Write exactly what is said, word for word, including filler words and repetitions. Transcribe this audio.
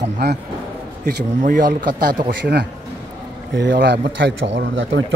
Ha, thì chúng mình mới lúc ta tôi có nè, thì là mất thay chỗ rồi, tôi.